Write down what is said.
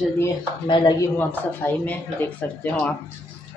चलिए मैं लगी हूँ अब सफाई में, देख सकते हो आप।